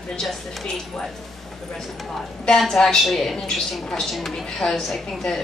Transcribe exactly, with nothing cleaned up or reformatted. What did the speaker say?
Than just the feet, what the rest of the body? That's actually an interesting question because I think that.